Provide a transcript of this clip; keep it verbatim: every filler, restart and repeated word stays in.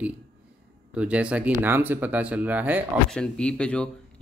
तो जैसा कि नाम से पता चल रहा है, ऑप्शन बी पे जो।